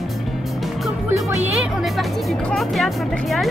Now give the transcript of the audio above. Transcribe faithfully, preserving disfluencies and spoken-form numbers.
Comme vous le voyez, on est parti du Grand Théâtre Impérial.